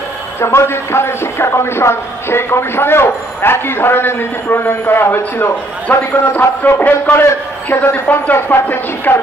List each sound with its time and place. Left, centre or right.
0.4 s a man's voice: left